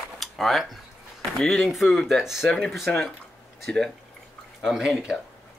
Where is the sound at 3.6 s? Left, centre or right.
Centre.